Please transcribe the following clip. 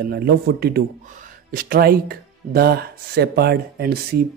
Law 42, strike the shepherd and sheep.